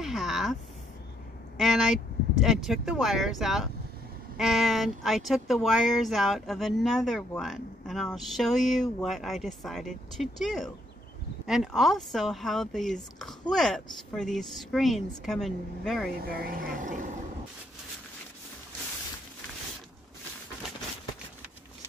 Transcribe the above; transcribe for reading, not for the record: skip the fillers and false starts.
Half, and I took the wires out, and I took the wires out of another one, and I'll show you what I decided to do. And also how these clips for these screens come in very, very handy.